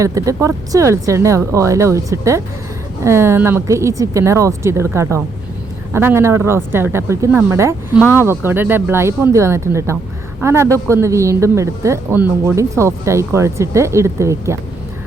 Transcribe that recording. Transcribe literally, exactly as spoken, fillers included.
എടുത്തിട്ട് കുറച്ച് വെളിച്ചെണ്ണ ഓയിൽ ഒഴിച്ചിട്ട് നമുക്ക് ഈ ചിക്കനെ റോസ്റ്റ് ചെയ്തെടുക്കാം കേട്ടോ. അതങ്ങനെ അവിടെ റോസ്റ്റ് ആവട്ടെ. അപ്പോഴേക്കും നമ്മുടെ മാവൊക്കെ അവിടെ ഡബിളായി പൊന്തി വന്നിട്ടുണ്ട് കേട്ടോ. അങ്ങനെ അതൊക്കെ ഒന്ന് വീണ്ടും എടുത്ത് ഒന്നും കൂടി സോഫ്റ്റായി കുഴച്ചിട്ട് എടുത്ത് വെക്കുക.